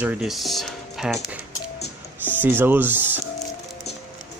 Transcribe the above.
This pack, scissors.